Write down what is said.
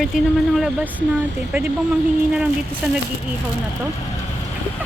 Pwede naman ang labas natin. Pwede bang manghingi na lang dito sa nag-iihaw na to?